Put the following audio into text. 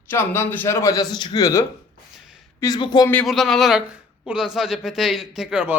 Camdan dışarı bacası çıkıyordu. Biz bu kombiyi buradan alarak buradan sadece peteği tekrar